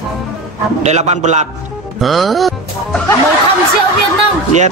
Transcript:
Đây là ban blat. 15 triệu Việt Nam. Yes.